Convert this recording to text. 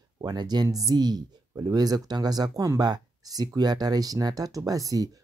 Wana Gen Z waliweza kutangaza kwamba siku ya tarehe 23 basi.